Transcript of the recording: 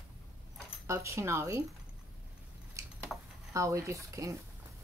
of Shinobi. We just can.